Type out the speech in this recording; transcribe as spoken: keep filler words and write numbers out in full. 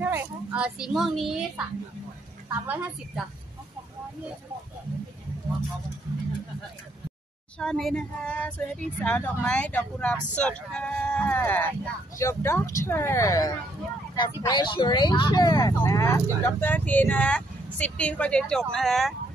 เท่าไหร่คะ เออสีม่วงนี้สามสามร้อยห้าสิบจ้ะ ช่อนี้นะคะซื้อให้พี่สาวดอกไม้ดอกกุหลาบสดค่ะ จบด็อกเตอร์ Congratulations นะคะจบด็อกเตอร์ทีนะสิบปีกว่าจะจบนะคะ